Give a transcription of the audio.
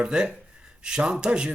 Şantaj.